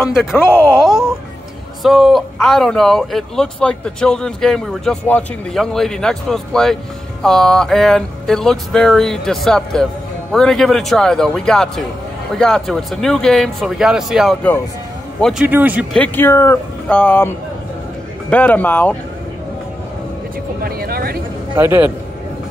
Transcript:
The claw. So, I don't know. It looks like the children's game. We were just watching the young lady next to us play, and it looks very deceptive. We're going to give it a try, though. We got to. We got to. It's a new game, so we got to see how it goes. What you do is you pick your bet amount. Did you put money in already? I did.